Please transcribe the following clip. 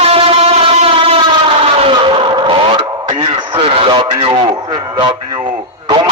और दिल से love you, love you.